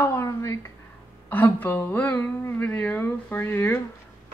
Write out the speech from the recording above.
I want to make a balloon video for you.